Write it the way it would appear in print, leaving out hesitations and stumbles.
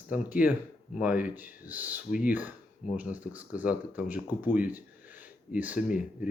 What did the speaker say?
Станки мають своїх, можна так сказати, там вже купують і самі.